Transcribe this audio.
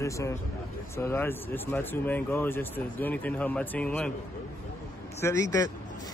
So it's my two main goals, just to do anything to help my team win. So I think that.